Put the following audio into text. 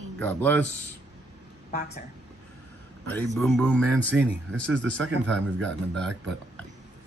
God bless. Boxer. Betty Boom Boom Mancini. This is the second time we've gotten him back, but I